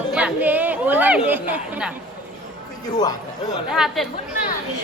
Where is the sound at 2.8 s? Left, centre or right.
Centre.